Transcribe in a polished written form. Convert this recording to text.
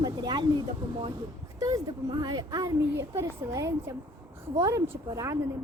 Матеріальної допомоги. Хтось допомагає армії, переселенцям, хворим чи пораненим.